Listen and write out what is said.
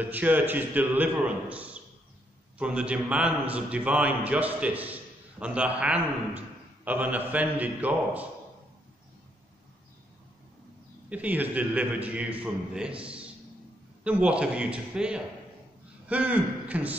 The church's deliverance from the demands of divine justice and the hand of an offended God. If he has delivered you from this, then what have you to fear? Who can